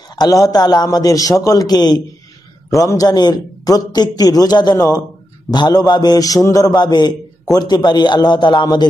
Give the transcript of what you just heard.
আল্লাহ তাআলা আমাদের সকলকেই রমজানের প্রত্যেকটি রোজা যেন ভালোভাবে সুন্দরভাবে করতে পারি, আল্লাহ তাআলা আমাদের।